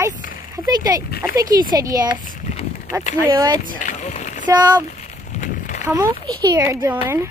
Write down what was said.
I think he said yes. Let's do it. No. So, come over here, Dylan.